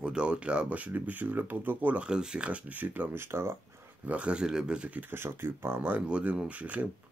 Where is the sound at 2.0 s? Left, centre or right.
Centre.